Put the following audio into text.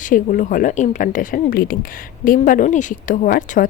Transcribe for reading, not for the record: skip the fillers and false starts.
সেগুলো হলো implantation bleeding. ডিম্বাণু নিষিক্ত হওয়ার 6